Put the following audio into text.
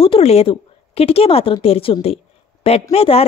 కూతురు లేదు. కిటికీ మాత్రం తెరిచుంది. బెడ్ మీద.